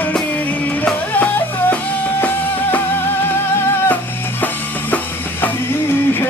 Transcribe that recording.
になればいい。